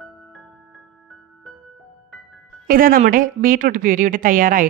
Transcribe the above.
ഇത് നമ്മുടെ beetroot puree ഇവിടെ തയ്യാറായി.